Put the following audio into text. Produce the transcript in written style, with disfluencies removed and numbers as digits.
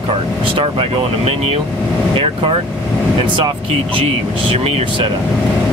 Cart. Start by going to Menu, AirCart, and soft key G, which is your meter setup.